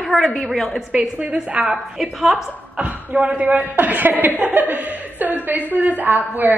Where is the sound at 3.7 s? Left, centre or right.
Right.